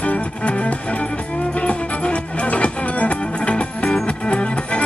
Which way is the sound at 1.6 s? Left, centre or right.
Left.